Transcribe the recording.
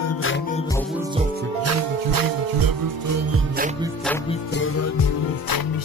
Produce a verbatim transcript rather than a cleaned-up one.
And I was all for you, you, you never fell in love before, before I knew it from the